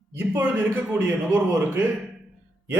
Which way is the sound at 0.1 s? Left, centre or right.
Right.